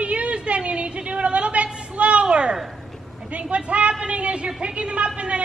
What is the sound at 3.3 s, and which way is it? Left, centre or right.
A man's voice, right.